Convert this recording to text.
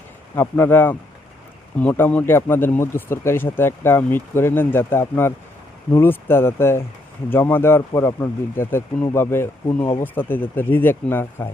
আপনারা মোটামুটি আপনাদের মধ্যস্থকারীর সাথে একটা মিট করে নেন, যাতে আপনার নুলুস্তা যাতে জমা দেওয়ার পর আপনার যাতে কোনোভাবে কোনো অবস্থাতে যাতে রিজেক্ট না খায়।